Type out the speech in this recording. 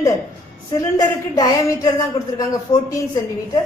சிலிண்டருக்கு டயாமீட்டர் தான் கொடுத்துருக்காங்க 14 சென்டிமீட்டர்.